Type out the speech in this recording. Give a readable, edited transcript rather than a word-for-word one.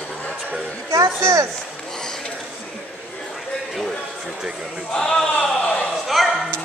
Much better. You got this. Do it if you're taking a picture.